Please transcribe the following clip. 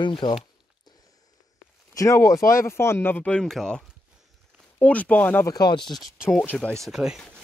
Boom car. Do you know what? If I ever find another boom car, or just buy another car just to torture, basically.